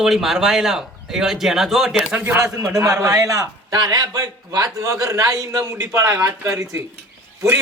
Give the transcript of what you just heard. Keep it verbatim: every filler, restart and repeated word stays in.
વળી મારવા આયેલા. એ જેના જો ઢેસણ જેવડા છે, મને મારવા આયેલા. તારે ભાઈ વાત વગર ના એમ ના મુડી પડાય વાત કરી છે. પૂરી.